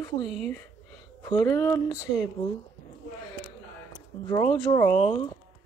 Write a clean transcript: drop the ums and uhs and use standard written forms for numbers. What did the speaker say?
Leave. Put it on the table. Draw, draw.